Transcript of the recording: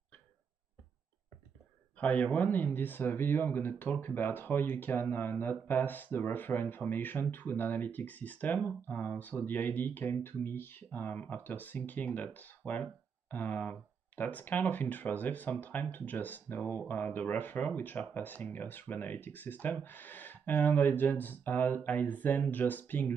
Hi everyone, in this video I'm going to talk about how you can not pass the referer information to an analytics system. So the idea came to me after thinking that, well, that's kind of intrusive sometimes to just know the referer which are passing through analytics system. And I then just ping.